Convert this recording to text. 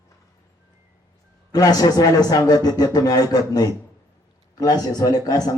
क्लासेसवाले सांगत ते तुम्ही ऐकत नाही. क्लासेसवाले काय सांग?